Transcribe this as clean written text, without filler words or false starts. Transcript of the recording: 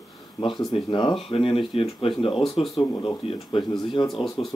Macht es nicht nach, wenn ihr nicht die entsprechende Ausrüstung und auch die entsprechende Sicherheitsausrüstung